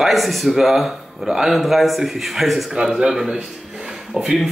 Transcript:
30 sogar oder 31, ich weiß es gerade selber nicht. Auf jeden